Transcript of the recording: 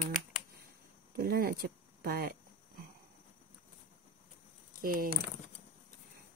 Itulah nak cepat. Okey.